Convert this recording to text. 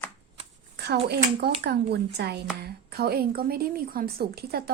เขาเองก็กังวลใจนะ เขาเองก็ไม่ได้มีความสุขที่จะต้อง